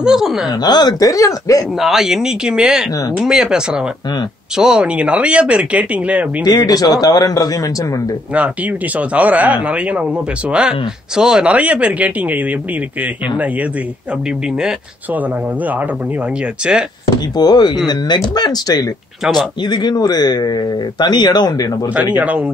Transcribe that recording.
சொன்னேன். நான் அதுக்கு தெரியும். நான் என்னைக்குமே உண்மையை பேசுறவன். சோ நீங்க நிறைய பேர் கேட்டீங்களே அப்படின்னு டிவிடி ஷோ தவறன்றதையும் மென்ஷன் பண்ணிட்டு, நான் டிவிடி ஷோ தவிர நிறைய நான் உண்மை பேசுவேன். சோ நிறைய பேர் கேட்டீங்க இது எப்படி இருக்கு, என்ன ஏது அப்படி இப்படின்னு. சோ அதை நாங்க வந்து ஆர்டர் பண்ணி வாங்கியாச்சு. இப்போ இந்த neck band style, ஆமா, இதுக்குன்னு ஒரு தனி இடம் உண்டு என்ன பொறுத்த தனி இடம்.